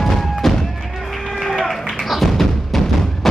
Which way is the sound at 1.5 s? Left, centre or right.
Centre.